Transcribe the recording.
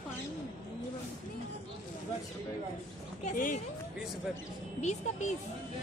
कैसे? 20 रुपए पीस। 20 का पीस।